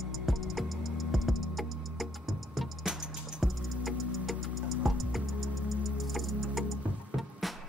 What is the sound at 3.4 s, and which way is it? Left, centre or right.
Music, centre.